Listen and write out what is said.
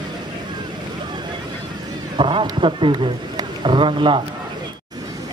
परास्त करते हुए रंगला।